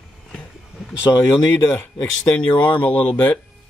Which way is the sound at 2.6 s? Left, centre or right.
Left.